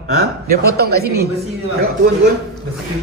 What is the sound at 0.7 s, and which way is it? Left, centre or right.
Speech, right.